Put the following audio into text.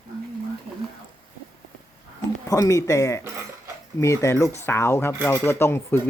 เพราะมีแต่ลูกสาวครับ เราก็ต้องฝึก